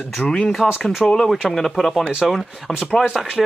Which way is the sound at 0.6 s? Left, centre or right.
Centre.